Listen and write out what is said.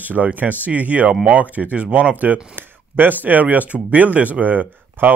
You can see here, I marked it. It's one of the best areas to build this power.